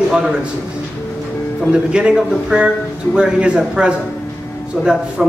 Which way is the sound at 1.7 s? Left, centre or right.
Centre.